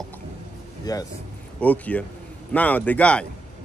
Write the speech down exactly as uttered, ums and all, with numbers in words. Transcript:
Yes, okay. Now the guy.